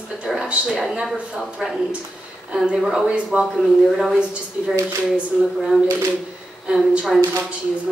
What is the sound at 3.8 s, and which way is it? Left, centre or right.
Speech, centre.